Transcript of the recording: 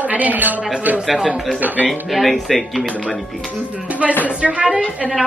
I didn't know that's what it was called. That's a thing? Yeah. And they say, give me the money piece. Mm-hmm. My sister had it, and then I